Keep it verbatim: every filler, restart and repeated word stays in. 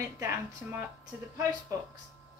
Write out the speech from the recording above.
Went down to my to the post box.